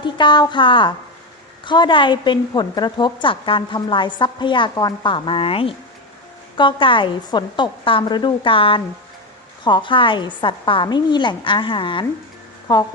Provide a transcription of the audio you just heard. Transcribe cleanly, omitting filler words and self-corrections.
ที่ 9 ค่ะ ข้อใดเป็นผลกระทบจากการทำลายทรัพยากรป่าไม้กอไก่ฝนตกตามฤดูกาล ขอไข่สัตว์ป่าไม่มีแหล่งอาหาร คอ